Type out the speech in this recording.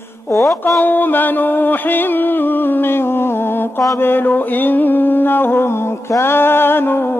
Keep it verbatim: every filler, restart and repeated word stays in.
وقوم نوح من قبل إنهم كانوا.